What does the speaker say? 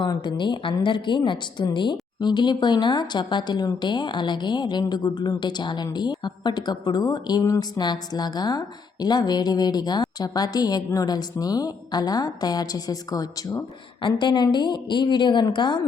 ఉంటుంది, అందరికీ నచ్చుతుంది. మిగిలిపోయిన చపాతీలు ఉంటే అలాగే 2 గుడ్లు ఉంటే చాలండి. అప్పటికప్పుడు ఈవినింగ్ స్నాక్స్ లాగా ఇలా వేడివేడిగా చపాతీ ఎగ్ నూడిల్స్ని అలా తయారు చేసేసుకోవచ్చు. అంతేనండి. ఈ వీడియో కనుక